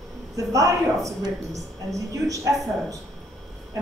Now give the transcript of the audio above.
The value of the ribbons and the huge effort.